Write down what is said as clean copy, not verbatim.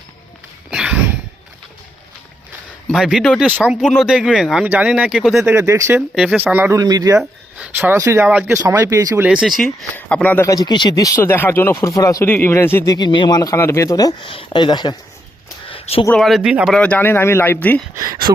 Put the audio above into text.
ভাই, ভিডিওটি সম্পূর্ণ দেখবেন। আমি জানি না কে কোথায় থেকে দেখছেন। FS Anarul media সরাসরি আজকে সময় পেয়েছি বলে এসেছি আপনাদের কাছে কিছু দৃশ্য দেখার জন্য ফুরফুরা শরীফ ইব্রাহিম সিদ্দিকীর মেহমানখানার ভেতরে। এই দেখেন, শুক্রবারের দিন আপনারা জানেন আমি লাইভ দিই।